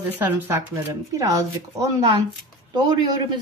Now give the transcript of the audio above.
Sarımsaklarım birazcık ondan doğruyorum.